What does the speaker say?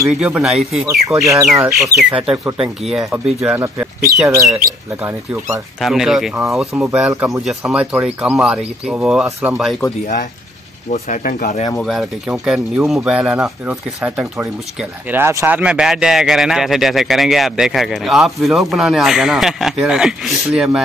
Video बनाई थी, उसको जो है ना उसकी सेटिंग फुटिंग की है। अभी जो है ना फिर पिक्चर लगानी थी ऊपर। हाँ, उस मोबाइल का मुझे समझ थोड़ी कम आ रही थी, तो वो असलम भाई को दिया है, वो सेटिंग कर रहे हैं मोबाइल की, क्योंकि न्यू मोबाइल है ना, फिर उसकी सेटिंग थोड़ी मुश्किल है। फिर आप साथ में बैठ जाया करें ना, जैसे जैसे करेंगे आप देखा करें। आप व्लॉग बनाने आ गए ना फिर, इसलिए मैं।